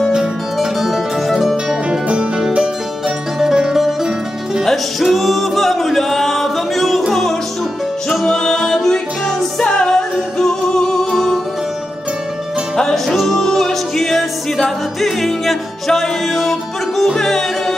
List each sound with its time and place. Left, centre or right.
0.1 s music: centre
1.9 s music: centre
12.7 s music: centre